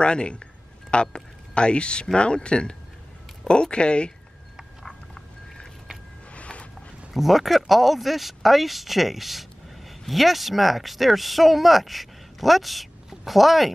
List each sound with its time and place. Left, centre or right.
0.0 s speech: centre
6.3 s a sound: left
7.2 s speech: centre